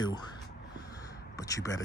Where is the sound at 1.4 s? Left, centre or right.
Centre.